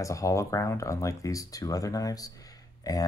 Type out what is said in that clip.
Has a hollow ground, unlike these two other knives, and